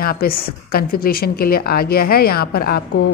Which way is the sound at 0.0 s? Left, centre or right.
Left.